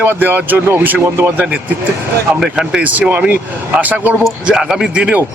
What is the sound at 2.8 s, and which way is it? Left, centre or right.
Speech, centre.